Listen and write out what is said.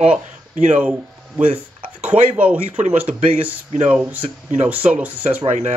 You know, with Quavo, he's pretty much the biggest, you know, solo success right now.